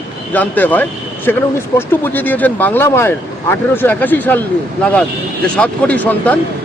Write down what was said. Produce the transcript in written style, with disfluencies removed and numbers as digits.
জানতে হয়। সেখানে উনি স্পষ্ট বুঝিয়ে দিয়েছেন বাংলা মায়ের 1881 সাল নাগাদ যে 7 কোটি সন্তান।